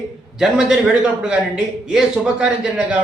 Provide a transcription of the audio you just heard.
జన్మదిన వేడుకలప్పుడు కానివ్వండి, ఏ శుభకార్యం జరిగినా.